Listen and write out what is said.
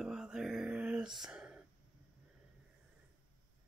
Others.